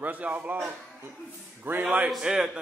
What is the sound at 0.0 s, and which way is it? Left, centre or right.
Speech, right.